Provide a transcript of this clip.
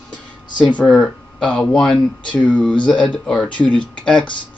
Same for 1 to Z or 2 to X,